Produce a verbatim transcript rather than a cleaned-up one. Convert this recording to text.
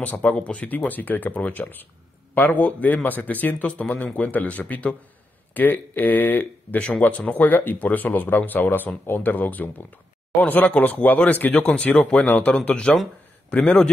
A pago positivo, así que hay que aprovecharlos. Pago de más setecientos, tomando en cuenta, les repito, que eh, Deshaun Watson no juega y por eso los Browns ahora son underdogs de un punto. Vámonos ahora con los jugadores que yo considero pueden anotar un touchdown. Primero,